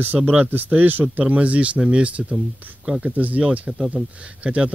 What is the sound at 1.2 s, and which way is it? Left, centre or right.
Speech, right.